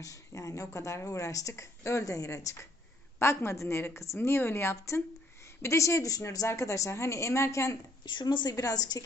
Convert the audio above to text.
Yani o kadar uğraştık. Öldü Hiracık. Bakmadın Hera kızım. Niye öyle yaptın? Bir de şey düşünüyoruz arkadaşlar. Hani emerken şu masayı birazcık çek.